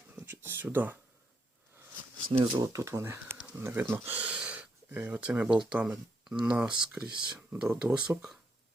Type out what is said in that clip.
Значить, сюди. Знизу отут вони, не видно, оцими болтами наскрізь до досок.